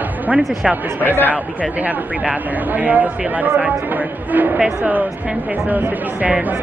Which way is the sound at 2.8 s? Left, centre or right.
Right.